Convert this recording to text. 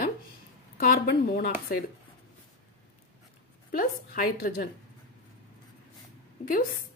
Carbon monoxide plus hydrogen gives.